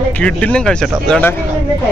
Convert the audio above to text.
കിടിലും കഴിച്ചിട്ടോ. അതുകൊണ്ട്.